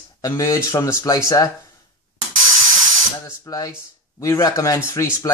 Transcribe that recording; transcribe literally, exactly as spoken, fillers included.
Emerge from the splicer. Another splice. We recommend three splices.